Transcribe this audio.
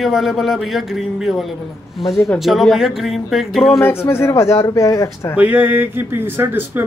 Available है भैया, green भी अवेलेबल है। मजे कर दिया। चलो भैया, ग्रीन पे एक प्रो मैक्स में सिर्फ 1000 रुपया एक्स्ट्रा है। भैया, एक ही पीस है, डिस्प्ले।